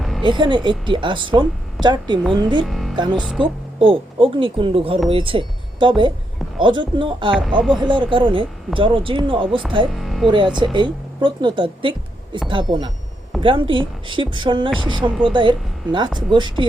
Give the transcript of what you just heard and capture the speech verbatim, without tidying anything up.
এখানে একটি আশ্রম, চারটি মন্দির, কানস্কূপ ও অগ্নিকুণ্ড ঘর রয়েছে। তবে অযত্ন আর অবহেলার কারণে জরাজীর্ণ অবস্থায় পড়ে আছে এই প্রত্নতাত্ত্বিক স্থাপনা। গ্রামটি শিব সন্ন্যাসী সম্প্রদায়ের নাথ গোষ্ঠীর।